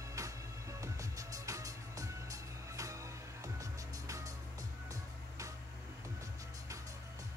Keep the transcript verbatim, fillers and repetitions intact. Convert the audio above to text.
(no speech)